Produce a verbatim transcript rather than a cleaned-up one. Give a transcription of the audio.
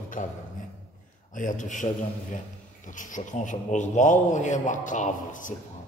Kawę, nie? A ja tu wszedłem, mówię, tak z przekąsem, bo znowu nie ma kawy, chce pan.